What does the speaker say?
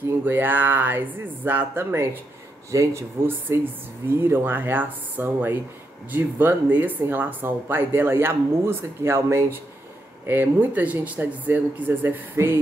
Em Goiás, exatamente. Gente, vocês viram a reação aí de Wanessa em relação ao pai dela e a música que realmente muita gente está dizendo que Zezé fez.